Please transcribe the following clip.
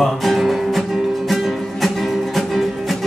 (no speech)